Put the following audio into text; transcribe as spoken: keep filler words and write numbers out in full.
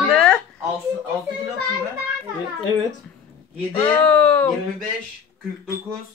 altı, altı kilo okuyayım ben. E- evet. yedi, Oo. yirmi beş, kırk dokuz.